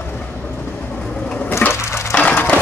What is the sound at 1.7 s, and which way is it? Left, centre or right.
Crushing, left.